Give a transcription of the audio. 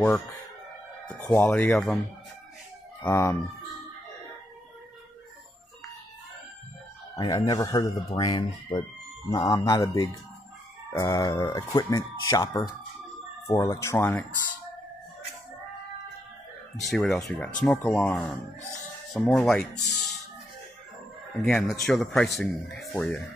Work, the quality of them. I never heard of the brand, but I'm not a big equipment shopper for electronics. Let's see what else we got. Smoke alarms, some more lights. Again, let's show the pricing for you.